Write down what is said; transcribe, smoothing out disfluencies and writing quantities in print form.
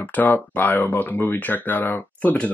Up top, bio about the movie, check that out. Flip it to the